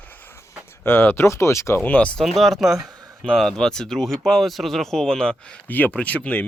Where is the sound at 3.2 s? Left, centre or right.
Centre.